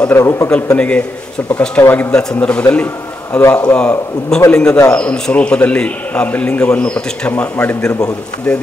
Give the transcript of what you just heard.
ಅದರ ರೂಪಕಲ್ಪನೆಗೆ ಸ್ವಲ್ಪ ಕಷ್ಟವಾಗಿದ್ದ ಸಂದರ್ಭದಲ್ಲಿ ಅದು ಉದ್ಭವಲಿಂಗದ ಒಂದು ಸ್ವರೂಪದಲ್ಲಿ ಆ ಲಿಂಗವನ್ನು ಪ್ರತಿಷ್ಠೆ ಮಾಡಿದ್ದಿರಬಹುದು.